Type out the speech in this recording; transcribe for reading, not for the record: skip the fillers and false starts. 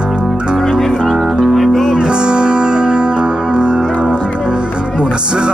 Buonasera.